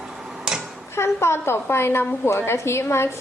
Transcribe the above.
ขั้นตอนต่อไปนำหัวกะทิมา